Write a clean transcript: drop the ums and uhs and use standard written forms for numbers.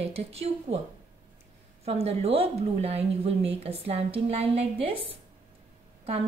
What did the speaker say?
Letter Q. From the lower blue line, you will make a slanting line like this. Come